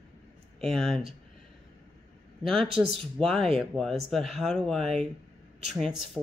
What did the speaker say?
And not just why it was, but how do I transform